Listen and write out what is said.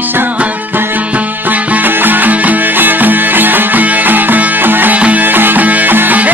شاد کنیں۔